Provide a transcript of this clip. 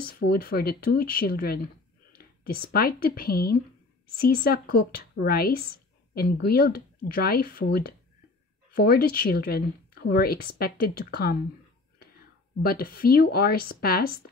Food for the two children. Despite the pain, Sisa cooked rice and grilled dry food for the children who were expected to come. But a few hours passed.